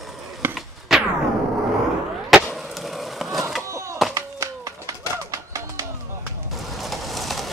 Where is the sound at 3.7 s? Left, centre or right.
Right.